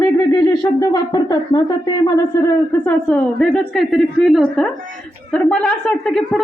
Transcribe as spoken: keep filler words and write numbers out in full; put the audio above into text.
वेगवेगळे जे शब्द वापरतात ना, तर ते मला सर कसं असं वेगळंच काहीतरी फील होतं. तर मला असं वाटतं की पुढं.